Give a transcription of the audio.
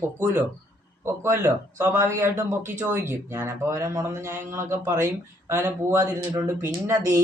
പൊക്കുമല്ലോ, സ്വാഭാവികമായിട്ടും പൊക്കി ചോദിക്കും. ഞാനപ്പോൾ ഓരോ മുടന്ന ന്യായങ്ങളൊക്കെ പറയും. അങ്ങനെ പോവാതിരുന്നിട്ടുണ്ട്. പിന്നെ.